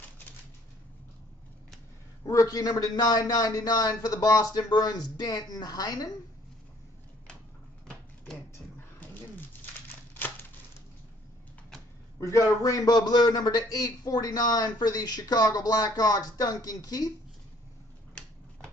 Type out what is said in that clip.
Rookie number to 999 for the Boston Bruins, Danton Heinen. Danton Heinen. We've got a rainbow blue number to 849 for the Chicago Blackhawks, Duncan Keith.